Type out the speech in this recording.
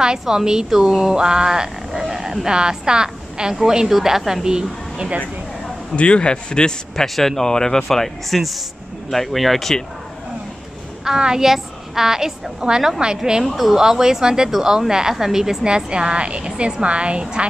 For me to start and go into the F&B industry. Do you have this passion or whatever for like since like when you're a kid? Yes, it's one of my dream to always wanted to own the F&B business since my childhood.